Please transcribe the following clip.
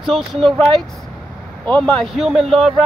Constitutional rights, all my human law rights.